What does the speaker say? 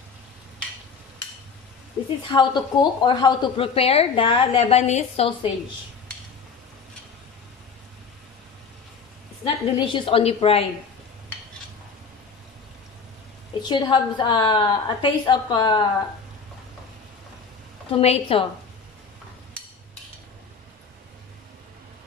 This is how to cook or how to prepare the Lebanese sausage. It's not delicious only fried. It should have a taste of tomato.